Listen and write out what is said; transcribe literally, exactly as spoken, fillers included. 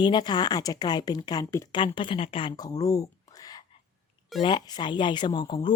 นี้นะคะอาจจะกลายเป็นการปิดกั้นพัฒนาการของลูก และสายใยสมองของลูก